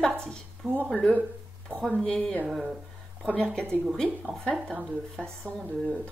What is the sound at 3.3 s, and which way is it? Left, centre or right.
Speech, centre.